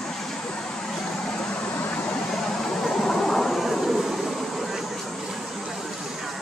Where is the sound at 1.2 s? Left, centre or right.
Left.